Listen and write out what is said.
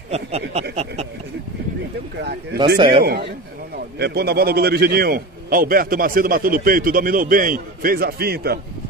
Tá certo. É, põe na bola o goleiro Geninho. Alberto Macedo matou no peito, dominou bem, fez a finta.